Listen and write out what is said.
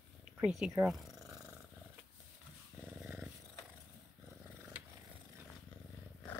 Crazy girl.